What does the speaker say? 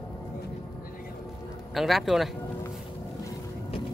Đang ráp vô này.